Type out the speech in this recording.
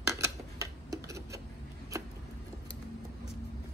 (no speech)